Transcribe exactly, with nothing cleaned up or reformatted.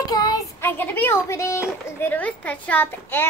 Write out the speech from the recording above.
Hi guys, I'm gonna be opening Littlest Pet Shop and.